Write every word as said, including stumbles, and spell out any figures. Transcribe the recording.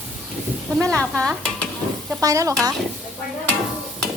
คุณแม่หลาบคะ จะไปแล้วเหรอคะ